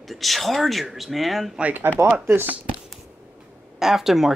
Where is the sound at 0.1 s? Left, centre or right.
Centre.